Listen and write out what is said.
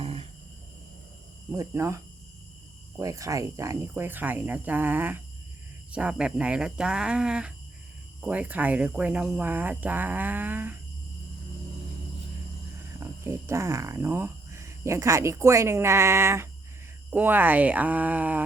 มืดเนาะ กล้วยไข่จ้ะนี่กล้วยไข่นะจ๊ะ ชอบแบบไหนละจ้า กล้วยไข่หรือกล้วยน้ำว้าจ้า โอเคจ้าเนาะ ยังขาดอีกกล้วยหนึ่งนะ กล้วย